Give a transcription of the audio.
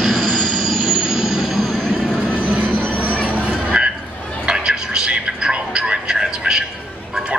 Hey, I just received a probe droid transmission.